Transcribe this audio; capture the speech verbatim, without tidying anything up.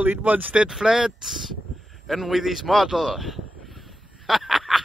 In Wanstead Flats and with his model.